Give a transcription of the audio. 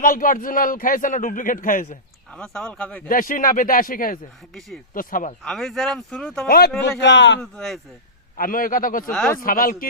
কি অরিজিনাল খাইছে না ডুপ্লিকেট খাইছে? আমার সাবাল খাবে কে? দেশি না বিদেশি খাইছে? কিসির? তোর সাবাল। আমি যেরকম শুরু তোমার ওই বোকা। ছেলেবেলা সেরকম শুরু হয়েছে। আমি ওই কথা করছি, তোর সাবাল কি?